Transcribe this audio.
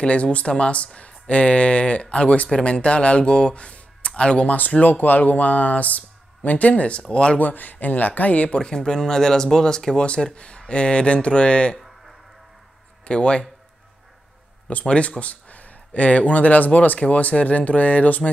Que les gusta más algo experimental, algo más loco, algo más, ¿me entiendes? O algo en la calle, por ejemplo, en una de las bodas que voy a hacer dentro de... ¡Qué guay! Los mariscos. Una de las bodas que voy a hacer dentro de 2 meses.